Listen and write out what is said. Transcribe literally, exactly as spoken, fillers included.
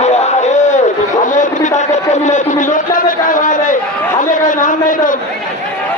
ए, हले तुम्ही ताकद कमी नाही, तुम्ही लोटला तर काय व्हायलंय? हले काय लहान नाही तर.